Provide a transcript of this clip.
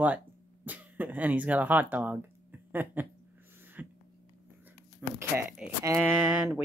Butt. And he's got a hot dog. Okay, and we